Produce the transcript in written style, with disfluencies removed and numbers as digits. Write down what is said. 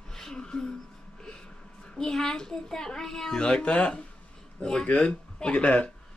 You have to cut my hair. You like that? That look good? Look at Dad.